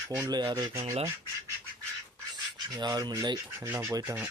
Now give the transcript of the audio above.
கூண்டில் யாரும் இருக்காங்களா? யாரும் இல்லை, எல்லாம் போயிட்டாங்க.